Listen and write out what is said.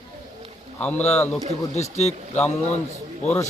আমরা লক্ষ্মীপুর ডিস্ট্রিক্ট রামগঞ্জ পৌরসভা।